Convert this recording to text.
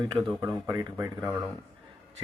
నీటిలో దూకడం, పరిగెట్టుకు బయటకు రావడం.